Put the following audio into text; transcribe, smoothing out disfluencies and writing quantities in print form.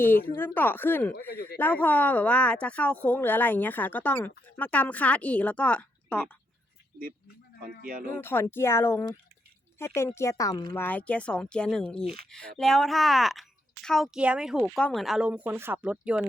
คือต้องต่อขึ้น แล้วพอแบบว่าจะเข้าโค้งหรืออะไรอย่างเงี้ยค่ะ ก็ต้องมากำคลัตช์อีกแล้วก็ต่อ รีบถอนเกียร์ลง ถอนเกียร์ลง ให้เป็นเกียร์ต่ำไว้เกียร์สองเกียร์หนึ่งอีก แล้วถ้าเข้าเกียร์ไม่ถูกก็เหมือนอารมณ์คนขับรถยนต์